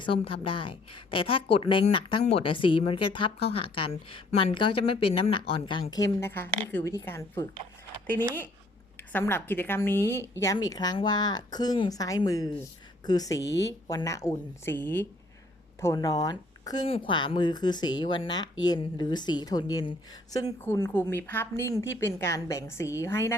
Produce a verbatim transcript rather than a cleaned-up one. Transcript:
ส้มทับได้ แต่ถ้ากดแรงหนักทั้งหมดสีมันก็ทับเข้าหากัน มันก็จะไม่เป็นน้ำหนักอ่อนกลางเข้มนะคะ นี่คือวิธีการฝึก ทีนี้ สำหรับกิจกรรมนี้ย้ำอีกครั้งว่าครึ่งซ้ายมือคือสีวรรณะอุ่น สี โทนร้อน ครึ่งขวามือคือสีวรรณะเย็นหรือสีโทนเย็น ซึ่งคุณครูมีภาพนิ่งที่เป็นการแบ่งสีให้นัก